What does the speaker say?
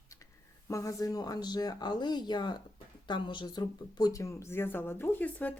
Магазину Анже, але я там уже потім зв'язала другий светр.